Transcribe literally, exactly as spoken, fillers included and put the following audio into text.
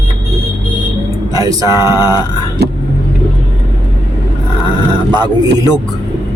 Tayo sa ah, bagong ilog.